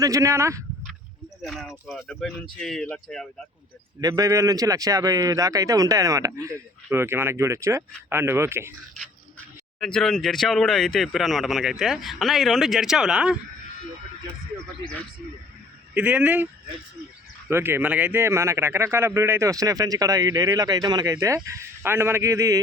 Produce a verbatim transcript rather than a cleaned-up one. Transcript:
నుంచి ఉన్నాయన్నా? ఉంటుంది అన్న, ఒక డెబ్బై నుంచి లక్ష యాభై దాకా ఉంటుంది. డెబ్బై వేల నుంచి లక్ష యాభై దాకా అయితే ఉంటాయన్నమాట. ఉంటుంది. ఓకే, మనకి చూడొచ్చు. అండ్ ఓకే, రెండు జెర్సీ ఆవులు కూడా అయితే ఇప్పారు అనమాట మనకైతే. అన్న, ఈ రెండు జెర్సీ ఆవులా? ఒకటి జెర్సీ, ఒకటి రెడ్ సింధీ. ఇది ఏంది? రెడ్ సింధీ. ఓకే, మనకైతే మనకు రకరకాల బ్రీడ్ అయితే వస్తున్నాయి ఫ్రెండ్స్ ఇక్కడ ఈ డైరీలకు అయితే మనకైతే. అండ్ మనకి ఇది.